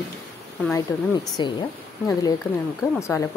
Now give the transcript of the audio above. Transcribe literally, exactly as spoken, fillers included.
നന്നായിട്ടൊന്ന് മിക്സ് ചെയ്യുക. ഇനി അതിലേക്ക് നമുക്ക് മസാല.